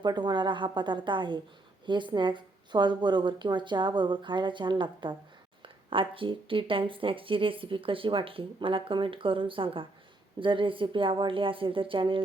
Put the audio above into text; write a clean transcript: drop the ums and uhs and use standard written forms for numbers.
झटपट होणारा हा पदार्थ आहे. हे स्नॅक्स सॉसबरोबर किंवा चहाबरोबर खायला छान लागतात. आजची टी टाईम स्नॅक्सची रेसिपी कशी वाटली मला कमेंट करून सांगा. जर रेसिपी आवडली असेल तर चॅनेल.